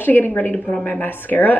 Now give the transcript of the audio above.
Actually getting ready to put on my mascara.